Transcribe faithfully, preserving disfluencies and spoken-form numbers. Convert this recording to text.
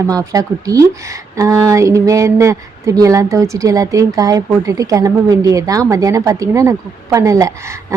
நம்ம அஃப்ஷா குட்டி. இனிமேல் என்ன, துணியெல்லாம் துவைச்சிட்டு எல்லாத்தையும் காய போட்டுட்டு கிளம்ப வேண்டியதுதான். மத்தியானம் பார்த்தீங்கன்னா நான் குக் பண்ணலை.